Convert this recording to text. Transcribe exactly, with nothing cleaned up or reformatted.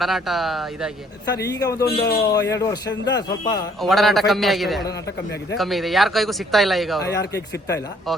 ಒಡನಾಟ ಇದಾಗಿ? ಸರ್, ಈಗ ಒಂದೊಂದು ಎರಡು ವರ್ಷದಿಂದ ಸ್ವಲ್ಪ ಒಡನಾಟ ಕಮ್ಮಿ ಆಗಿದೆ. ಒಡನಾಟ ಕಮ್ಮಿ ಆಗಿದೆ. ಕಮ್ಮಿ ಇದೆ, ಯಾರ ಕೈಗೂ ಸಿಗ್ತಾ ಇಲ್ಲ ಈಗ ಅವರು. ಯಾರ ಕೈಗೆ ಸಿಗ್ತಾ ಇಲ್ಲ.